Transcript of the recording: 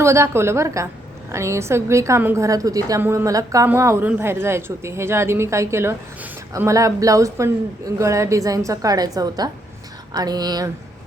सर्व दाखवलं बरं का. आणि सगळी कामं घरात होती, त्यामुळे मला कामं आवरून बाहेर जायची होती. ह्याच्या आधी मी काय केलं, मला ब्लाऊज पण गळ्या डिझाईनचा काढायचा होता आणि.